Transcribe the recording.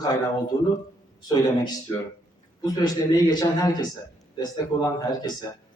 Kaynağı olduğunu söylemek istiyorum. Bu süreçte emeği geçen herkese, destek olan herkese,